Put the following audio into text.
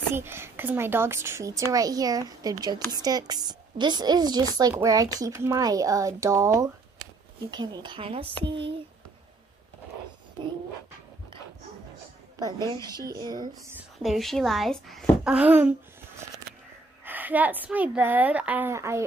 See, because my dog's treats are right here, the jerky sticks. This is just like where I keep my doll. You can kind of see, I think. But there she is. There she lies. That's my bed. I